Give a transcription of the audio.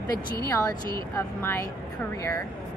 The genealogy of my career.